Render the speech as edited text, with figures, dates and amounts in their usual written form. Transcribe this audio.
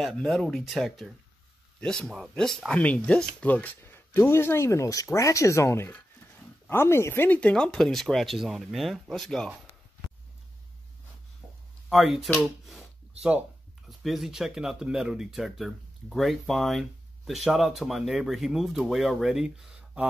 That metal detector. This looks, dude, there's not even no scratches on it. I mean, if anything, I'm putting scratches on it, man. Let's go. All right, YouTube. So, I was busy checking out the metal detector. Great find. The shout out to my neighbor. He moved away already.